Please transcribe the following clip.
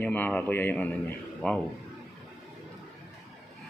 Yung mga kakuya yung ano niya. Wow.